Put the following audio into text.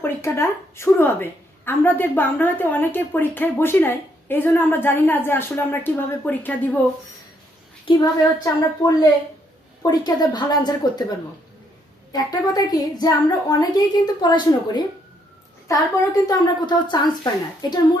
পরীক্ষাটা শুরু হবে। আমরা দেখব, আমরা হয়তো অনেকে পরীক্ষায় বসি নাই, এই জন্য আমরা জানি না যে আসলে আমরা কিভাবে পরীক্ষা দিব, কিভাবে হচ্ছে আমরা পড়লে পরীক্ষাতে ভালো অ্যান্সার করতে পারবো। একটা কথা কি যে আমরা অনেকেই কিন্তু পড়াশোনা করি, তারপরেও কিন্তু আমরা কোথাও চান্স পাই না। এটার মূল